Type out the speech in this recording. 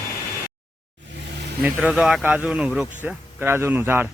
મિત્રો, તો આ કાજુનું વૃક્ષ છે, કાજુનું ઝાડ.